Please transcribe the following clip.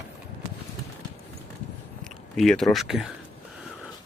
Є трошки.